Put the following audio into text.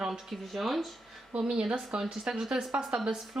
Rączki wziąć, bo mi nie da skończyć. Także to jest pasta bez